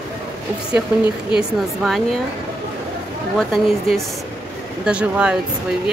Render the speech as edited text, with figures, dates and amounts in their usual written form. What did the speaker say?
У всех у них есть название. Вот они здесь доживают свой век.